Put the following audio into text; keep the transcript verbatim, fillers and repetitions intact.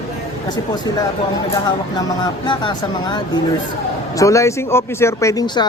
Kasi po sila po ang naghahawak ng mga plaka sa mga dealers. So licensing officer pwedeng sa